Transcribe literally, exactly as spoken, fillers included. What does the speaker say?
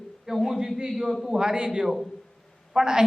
કે હું જીતી ગયો, તું હારી ગયો. પણ.